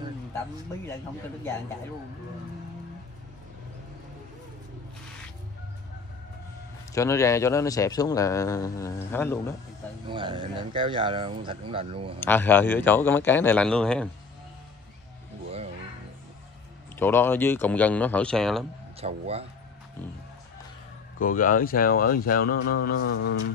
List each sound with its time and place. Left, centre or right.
6.9 s a man's voice: centre
10.0 s speech: centre
12.2 s a man's voice: centre
16.9 s a man's voice: centre
18.9 s speech: centre
21.2 s speech: centre